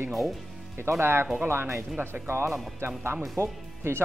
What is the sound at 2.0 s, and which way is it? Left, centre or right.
Speech, right.